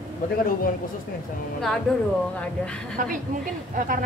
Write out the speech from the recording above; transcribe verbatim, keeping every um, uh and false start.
Berarti nggak ada hubungan khusus nih sama Nggak ada dong, nggak ada. Tapi mungkin uh, karena.